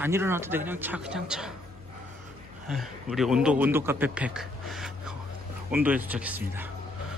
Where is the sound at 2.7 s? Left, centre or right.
Centre.